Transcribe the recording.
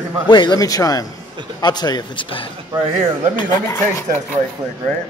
Wait, let me try them. I'll tell you if it's bad. Right here, let me taste test right quick, right?